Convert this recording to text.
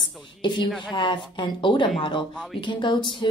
If you have an older model, you can go to